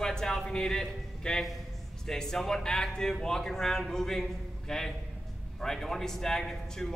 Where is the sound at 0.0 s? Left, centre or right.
Centre.